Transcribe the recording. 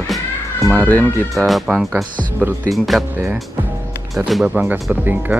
Kemarin kita pangkas bertingkat ya. Kita coba pangkas bertingkat.